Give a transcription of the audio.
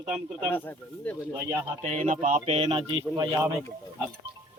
ಕೃತಂ ಕೃತಂ ತ್ವಯಾ ಹತೇನ ಪಾಪೇನ ಜಿಹ್ವಯಾಮಿ.